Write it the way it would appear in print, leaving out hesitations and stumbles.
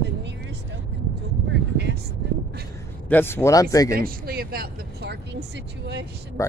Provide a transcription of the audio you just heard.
The nearest open door and ask them. That's what I'm thinking. Especially about the parking situation.